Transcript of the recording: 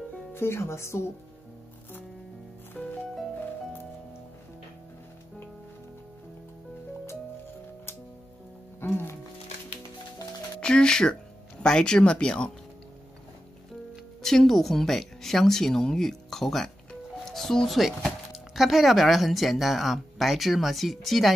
非常的酥。芝士白芝麻饼，轻度烘焙，香气浓郁，口感酥脆。它配料表也很简单啊，白芝麻、鸡蛋。